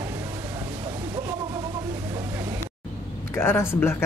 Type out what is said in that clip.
Ke arah sebelah